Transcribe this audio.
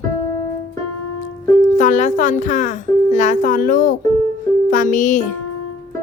ซอนและซอนค่ะ ลาซอนลูก ฟามี